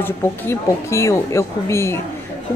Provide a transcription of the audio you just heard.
De pouquinho em pouquinho, eu comi.